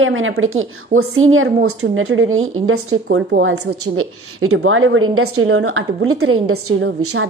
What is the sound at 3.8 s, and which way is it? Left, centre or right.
A woman's voice, right.